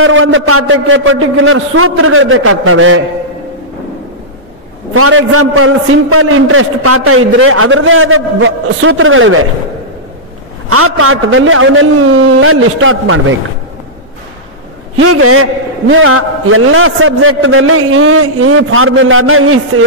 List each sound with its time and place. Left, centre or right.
0.0 s a man's voice: right
4.9 s a man's voice: right
10.7 s a man's voice: right
15.0 s a man's voice: right